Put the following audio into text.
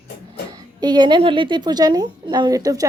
ಈಗ ಏನೇನು ಹೊಲಿತಿ ಪೂಜಾನಿ? ನಾವು ಯೂಟ್ಯೂಬ್.